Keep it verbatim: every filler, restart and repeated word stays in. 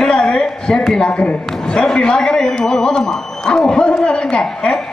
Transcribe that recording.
Safety locker. Safety லாக்கரே இருக்கு. ஓதமா? ஆ, ஓதமா இல்லைங்க.